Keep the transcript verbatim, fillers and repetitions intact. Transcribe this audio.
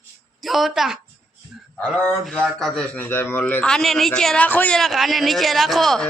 જોતા. હલો, દ્વારકાધીશ ની જય મુરલી. આને નીચે રાખો જરાક, આને નીચે રાખો.